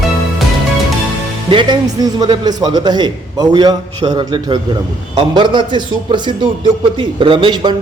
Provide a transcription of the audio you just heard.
India times news मध्ये आपले स्वागत आहे. पाहूया शहरातले ठळक घडामोडी. अंबरनाथचे सुप्रसिद्ध उद्योगपती रमेश.